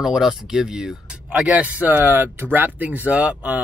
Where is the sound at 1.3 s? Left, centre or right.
Right.